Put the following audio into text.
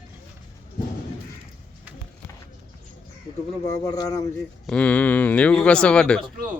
కుటుంబంలో బాగుపడరా మంచి. నీవు కష్టపడ్డు.